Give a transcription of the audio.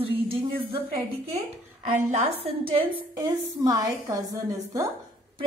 Reading is the predicate, and last sentence is my cousin is the